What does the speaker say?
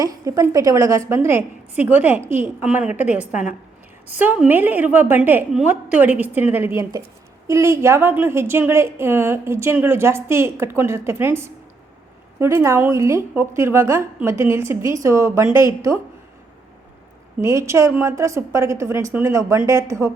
ರಿಪ್ಪನ್ಪೇಟೆ ಒಳಗಾಸ್ ಬಂದರೆ ಸಿಗೋದೇ ಈ ಅಮ್ಮನಘಟ್ಟ ದೇವಸ್ಥಾನ. ಸೊ ಮೇಲೆ ಇರುವ ಬಂಡೆ 30 ಅಡಿ ವಿಸ್ತೀರ್ಣದಲ್ಲಿದೆಯಂತೆ. ಇಲ್ಲಿ ಯಾವಾಗಲೂ ಹೆಜ್ಜೆಗಳು ಜಾಸ್ತಿ ಕಟ್ಕೊಂಡಿರುತ್ತೆ ಫ್ರೆಂಡ್ಸ್. ನೋಡಿ, ನಾವು ಇಲ್ಲಿ ಹೋಗ್ತಿರುವಾಗ ಮಧ್ಯೆ ನಿಲ್ಲಿಸಿದ್ವಿ. ಸೊ ಬಂಡೆ ಇತ್ತು. ನೇಚರ್ ಮಾತ್ರ ಸೂಪರಾಗಿತ್ತು ಫ್ರೆಂಡ್ಸ್. ನೋಡಿ, ನಾವು ಬಂಡೆ ಹತ್ತಿ.